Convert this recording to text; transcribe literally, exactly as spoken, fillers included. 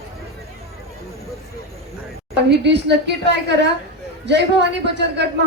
ही dish नक्की try करा. जय भवानी बचत गट.